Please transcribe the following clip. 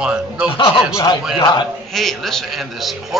No chance to win. God. Hey, listen, and this